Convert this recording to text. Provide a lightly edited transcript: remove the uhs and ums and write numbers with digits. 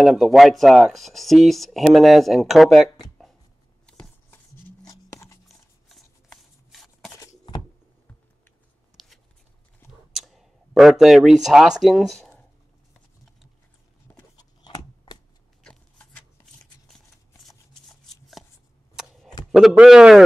Of the White Sox, Cease, Jimenez, and Kopech. Birthday, Rhys Hoskins. For the Brewers,